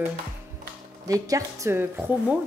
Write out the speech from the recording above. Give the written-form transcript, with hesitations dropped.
Les cartes promo.